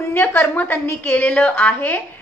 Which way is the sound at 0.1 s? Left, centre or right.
Left.